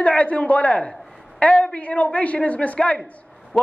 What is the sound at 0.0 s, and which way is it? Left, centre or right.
Speech, left.